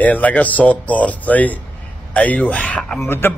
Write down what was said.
Ee laga soo doortay ayuu muddo.